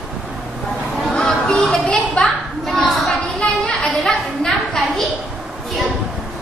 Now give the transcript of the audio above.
P lebih banyak sebab nilainya adalah 6 kali Q.